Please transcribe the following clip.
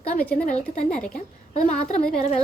വെച്ചിരുന്ന വെള്ളത്തിൽ തന്നെ അരയ്ക്കാം. അത് മാത്രം മതി, വേറെ വെള്ളം.